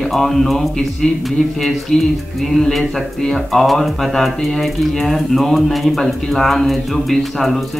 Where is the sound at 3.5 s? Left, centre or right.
Centre.